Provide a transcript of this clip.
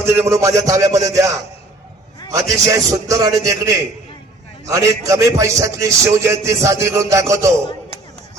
म्हणून माझ्या ताब्यामध्ये द्या. अतिशय सुंदर आणि देखणी आणि कमी पैशातली शिवजयंती साजरी करून दाखवतो.